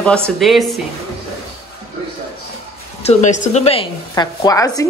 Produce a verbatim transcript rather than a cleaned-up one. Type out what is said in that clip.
Negócio desse. Tudo, mas tudo bem, tá quase.